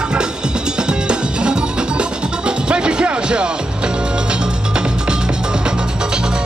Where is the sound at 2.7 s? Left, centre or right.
Right.